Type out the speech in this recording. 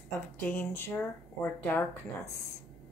of danger or darkness.